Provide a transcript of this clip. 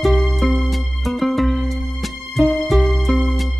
(no speech)